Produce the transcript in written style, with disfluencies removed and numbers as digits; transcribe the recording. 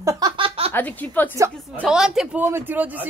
아주 기뻐 죽겠습니다. 저한테 보험을 들어주시.